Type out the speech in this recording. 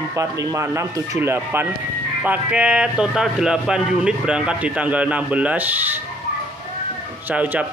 4, 5, 6, 7, 8. Paket total 8 unit berangkat di tanggal 16. Saya ucapkan.